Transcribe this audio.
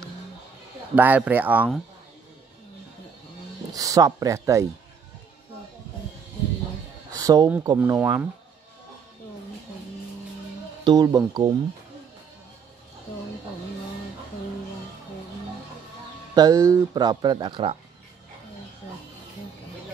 ដែលព្រះអង្គសពព្រះទ័យសូមកុំនាំទូលបង្គំទៅប្រព្រឹត្តអាក្រក់។